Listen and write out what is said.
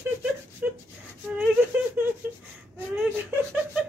Aray ko. Aray ko.